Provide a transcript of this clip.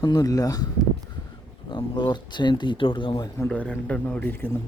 ഒന്നുമില്ല. നമ്മൾ കുറച്ച് തീറ്റ കൊടുക്കാൻ പോയിട്ടുണ്ട്. രണ്ടെണ്ണം അവിടെ ഇരിക്കുന്നുണ്ട്.